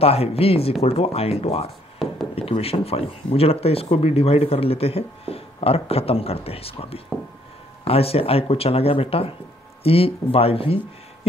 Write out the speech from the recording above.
है V is equal to I into R, equation 5। मुझे लगता है इसको भी डिवाइड कर लेते हैं और ख़त्म करते हैं इसको अभी। आई से आई को चला गया बेटा, E by we.